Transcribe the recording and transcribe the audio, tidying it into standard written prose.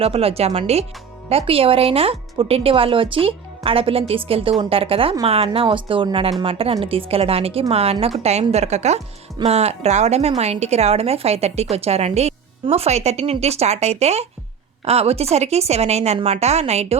లోపల వచ్చామండి. నాకు ఎవరైనా పుట్టింటి వాళ్ళు వచ్చి ఆడపిల్లని తీసుకెళ్తూ ఉంటారు కదా, మా అన్న వస్తూ ఉన్నాడు అనమాట నన్ను తీసుకెళ్ళడానికి. మా అన్నకు టైం దొరకక మా ఇంటికి రావడమే 5:30కి వచ్చారండి. మేము 5:30 నుండి స్టార్ట్ అయితే వచ్చేసరికి 7 అయిందనమాట నైటు.